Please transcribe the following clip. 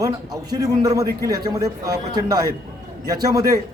पण औषधी गुणधर्म देखील याच्यामध्ये प्रचंड आहेत. याच्यामध्ये.